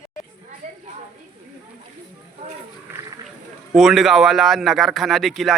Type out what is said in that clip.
ओंड गावाला नगारखाना देखील.